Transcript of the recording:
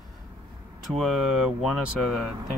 To one is I think.